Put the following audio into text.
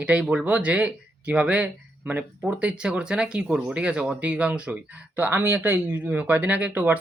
এটাই বলবো যে কীভাবে মানে পড়তে ইচ্ছা করছে না, কী করবো, ঠিক আছে, অধিকাংশই। তো আমি একটা কয়েকদিন আগে একটা।